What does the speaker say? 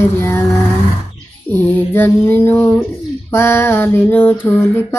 Riaba. I janninu palinu thulipa.